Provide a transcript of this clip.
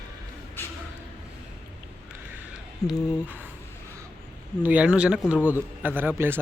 ಒಂದು 200 ಜನ ಕುಂದ್ರಬೋದು, ಆ ಥರ ಪ್ಲೇಸ್.